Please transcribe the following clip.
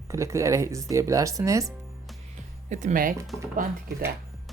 Klikləyərək izləyə bilərsiniz. Demək, bantiki də.